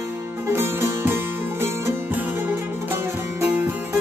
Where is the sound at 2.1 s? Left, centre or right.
Right.